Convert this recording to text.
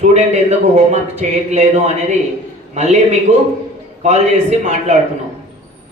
Student ఎందుకు homework చేయట్లేదు అనేది మళ్ళీ మీకు కాల్ చేసి మాట్లాడుతున్నాం.